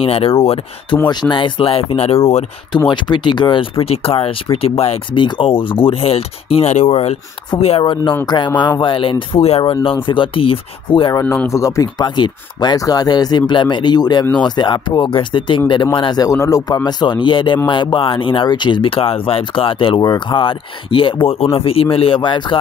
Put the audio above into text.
Inna the road, too much nice life inna the road, too much pretty girls, pretty cars, pretty bikes, big house, good health inna the world. Fi we a run down crime and violence, fi we a run down fi go thief, fi we a run down fi go pickpocket. Vybz Kartel simply make the youth dem know seh a progress the thing deh. The man a seh, unu look pon mi son, yeah, dem might born inna riches because Vybz Kartel work hard, yeah, but unu fi emulate Vybz